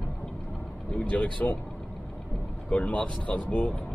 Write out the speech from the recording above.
Nous, direction Colmar, Strasbourg.